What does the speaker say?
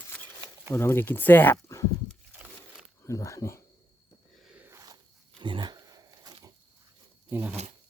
เรามันจะกินแซ่บ เห็นปะนี่ นี่นะ นี่นะครับ